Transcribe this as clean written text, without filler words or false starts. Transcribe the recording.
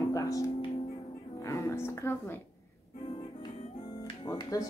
Oh gosh, I almost covered. Well, this.